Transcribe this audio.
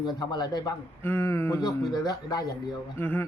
เงินทำอะไรได้บ้าง คุณก็คุยได้อย่างเดียวไง อือฮึ